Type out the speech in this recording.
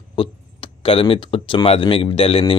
उत्क्रमित उच्च माध्यमिक विद्यालय।